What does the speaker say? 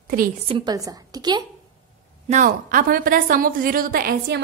3, simple सा, ठीक है। नाउ आप हमें पता है sum of zero होता है, ऐसे।